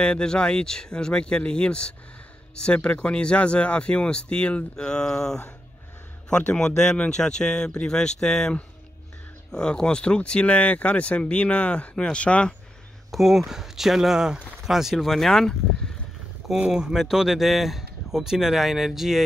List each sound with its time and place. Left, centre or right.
0.0 s speech: centre
13.1 s speech: centre
15.1 s speech: centre
16.4 s speech: centre